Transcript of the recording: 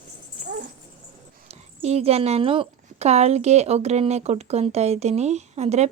ಈಗ ನಾನು ಕಾಳಿಗೆ ಒಗ್ಗರಣೆ ಕೊಟ್ಕೊತಾ ಇದ್ದೀನಿ. ಅಂದರೆ.